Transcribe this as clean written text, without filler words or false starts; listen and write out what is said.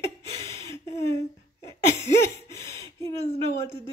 He doesn't know what to do.